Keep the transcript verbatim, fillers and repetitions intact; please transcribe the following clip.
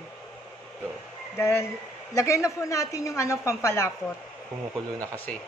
Go. Dahil, lagay na po natin yung ano, pampalapot. Kumukulo na kasi.